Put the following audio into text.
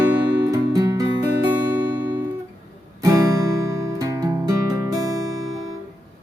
(no speech)